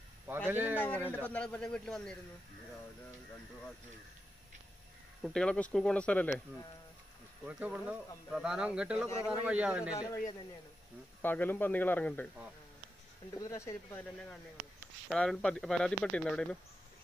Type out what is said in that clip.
പകല് വീട്ടിൽ വന്നിരുന്നു. കുട്ടികളൊക്കെ സ്കൂളിൽ പോകുന്ന സ്ഥലല്ലേ? സ്കൂളൊക്കെ ഇവിടുന്ന് പ്രധാന ഇങ്ങോട്ടുള്ള പ്രധാന വഴി തന്നെയല്ലേ? വഴി തന്നെയാണ്. പകലും പന്നികൾ ഇറങ്ങുന്നുണ്ട്. 2-3 പ്രാവശ്യം ഇപ്പൊ പകൽ തന്നെ കാണുന്നത്. ആരും പരാതിപ്പെട്ടിരുന്നു എവിടെയെങ്കിലും?